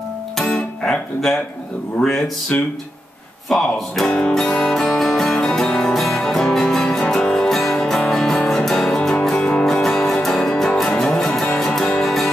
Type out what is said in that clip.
After that red suit falls down.